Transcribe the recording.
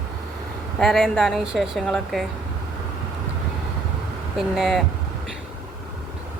വേറെ എന്താണ് വിശേഷങ്ങളൊക്കെ? പിന്നെ.